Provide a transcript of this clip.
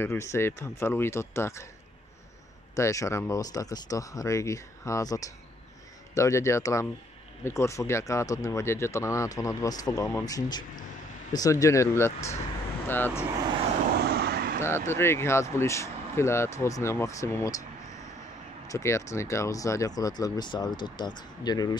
Gyönyörű, szépen felújították. Teljesen rendbe hozták ezt a régi házat. De hogy egyáltalán mikor fogják átadni, vagy egyáltalán át van adva, azt fogalmam sincs. Viszont gyönyörű lett. Tehát a régi házból is ki lehet hozni a maximumot. Csak érteni kell hozzá, gyakorlatilag visszaállították. Gyönyörű.